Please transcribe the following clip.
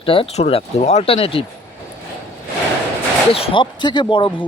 ছোটো রাখতে হবে। অল্টারনেটিভ, এ সব থেকে বড় ভুল।